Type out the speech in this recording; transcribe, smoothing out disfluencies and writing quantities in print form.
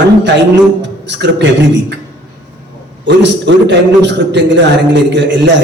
One time loop script every week. ഒരു time loop script എങ്കിലും ആരെങ്കിലും എനിക്ക് എല്ലാ